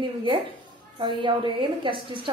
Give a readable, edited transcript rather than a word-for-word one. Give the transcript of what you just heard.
ನಿಮಗೆ ಅವ್ರು ಏನಕ್ಕೆ ಅಷ್ಟು ಇಷ್ಟ.